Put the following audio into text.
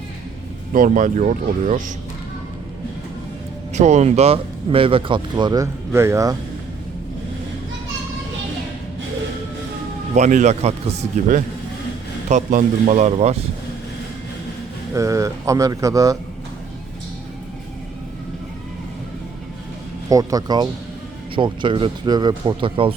Normal yoğurt oluyor. Çoğunda meyve katkıları veya vanilya katkısı gibi tatlandırmalar var. Amerika'da portakal çokça üretiliyor ve portakal